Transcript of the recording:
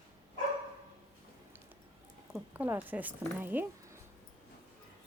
కుక్కలు అరిసేస్తున్నాయి.